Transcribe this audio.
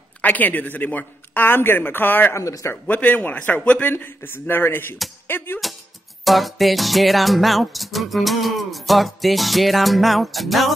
I can't do this anymore. I'm getting my car. I'm going to start whipping. When I start whipping, this is never an issue. If you Fuck this shit, I'm out. Fuck this shit, I'm out.